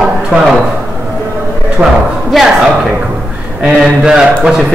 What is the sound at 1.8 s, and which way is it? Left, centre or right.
Speech, right.